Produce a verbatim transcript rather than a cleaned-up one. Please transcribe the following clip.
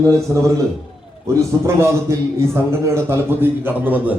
അച്ഛനവരുകൾ ഒരു സുപ്രഭാതത്തിൽ ഈ സംഘടനയുടെ തലപ്പത്തേക്ക് കടന്നു വന്ന്.